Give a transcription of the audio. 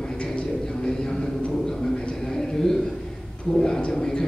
ไข้เจ็บอย่างใดอย่างหนึ่งพูดก็ไม่ค่อยจะได้ หรือพูดอาจจะไม่ค่อย